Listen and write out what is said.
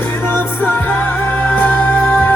없어.